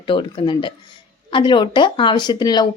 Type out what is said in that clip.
ഇട്ട് കൊടുക്കുന്നുണ്ട്. അതിലോട്ട് ആവശ്യത്തിനുള്ള